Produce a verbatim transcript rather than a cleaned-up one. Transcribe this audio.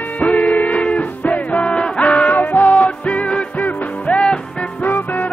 Please take my hand. I want you to let me prove that.